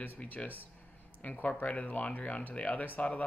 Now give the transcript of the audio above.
Is we just incorporated the laundry onto the other side of the